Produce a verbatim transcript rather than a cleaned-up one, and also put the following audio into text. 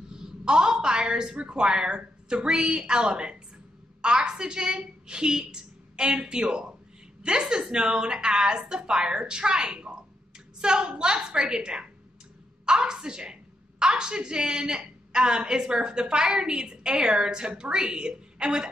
All fires require three elements: oxygen, heat, and fuel. This is known as the fire triangle. So let's break it down. Oxygen. Oxygen um, is where the fire needs air to breathe, and